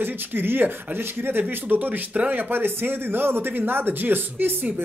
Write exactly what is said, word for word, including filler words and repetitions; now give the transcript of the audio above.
A gente queria, a gente queria ter visto o Doutor Estranho aparecendo e não, não teve nada disso. E sim,